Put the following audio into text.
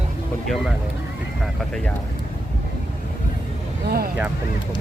คนเยอะมากเลยที่หาดพัทยา ยาคน